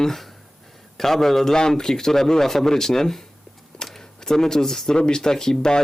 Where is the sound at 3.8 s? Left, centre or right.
Centre.